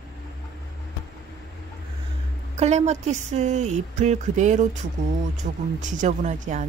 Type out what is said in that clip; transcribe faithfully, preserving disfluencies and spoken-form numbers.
클레마티스 잎을 그대로 두고 조금 지저분하지 않.